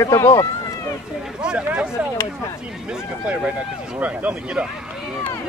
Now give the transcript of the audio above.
Get the ball. Team's missing a player right now because he's crying. Tell him to get up.